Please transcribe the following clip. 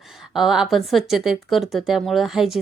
आपण स्वच्छतेत करतो, त्यामुळं हायजीन.